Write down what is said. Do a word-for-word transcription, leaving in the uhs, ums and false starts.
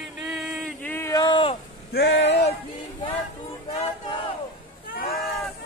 Υγεία και όχι για του ΝΑΤΟ.